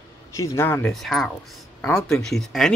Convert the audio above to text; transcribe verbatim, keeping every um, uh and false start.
She's not in this house. I don't think she's any.